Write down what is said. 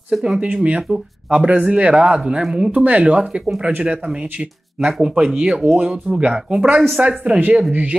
Você tem um atendimento abrasileirado, né? Muito melhor do que comprar diretamente na companhia ou em outro lugar. Comprar em site estrangeiro de